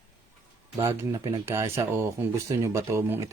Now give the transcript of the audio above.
Baging na pinagkaisa o kung gusto nyo bato mong.